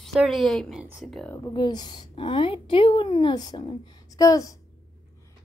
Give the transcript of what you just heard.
38 minutes ago, because I do want to know something. It's because.